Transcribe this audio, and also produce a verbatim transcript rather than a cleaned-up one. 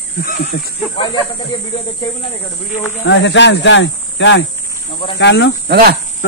କହିଲି ତତେ ଟିକେ ଭିଡିଓ ଦେଖେଇବୁ ନା ଦେଖେଇବୁ? ଭିଡିଓ ହଉଛି। ହଁ, ସେ ଟାଣ ଟାଣ ଟାଣ ଟାଣୁ ଦାଦା।